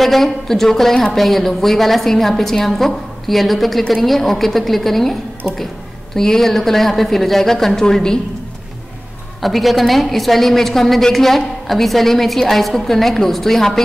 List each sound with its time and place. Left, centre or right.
0.0 s a woman's voice: centre
6.1 s a woman's voice: centre
9.4 s a woman's voice: centre